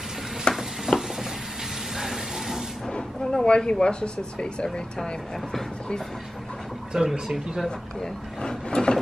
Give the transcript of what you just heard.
I don't know why he washes his face every time after. It's in the sink, you said? Yeah.